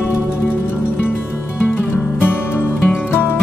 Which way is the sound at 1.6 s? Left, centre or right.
Left.